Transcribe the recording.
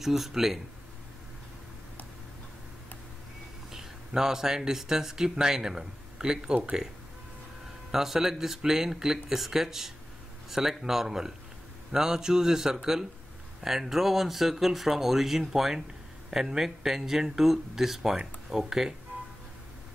Choose plane. Now assign distance, keep 9 mm. Click OK. Now select this plane, click sketch, select normal. Now choose a circle and draw one circle from origin point and make tangent to this point. OK.